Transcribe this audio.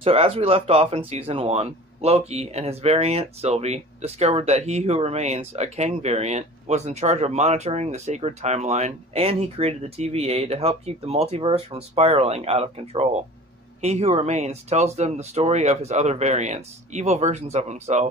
So as we left off in Season 1, Loki and his variant, Sylvie, discovered that He Who Remains, a Kang variant, was in charge of monitoring the sacred timeline, and he created the TVA to help keep the multiverse from spiraling out of control. He Who Remains tells them the story of his other variants, evil versions of himself.